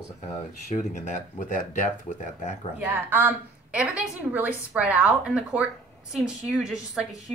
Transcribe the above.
Shooting in that with that depth, with that background? Yeah, everything seemed really spread out, and the court seemed huge. It's just like a